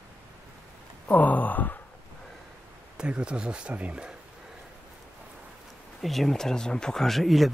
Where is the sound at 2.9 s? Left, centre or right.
Centre.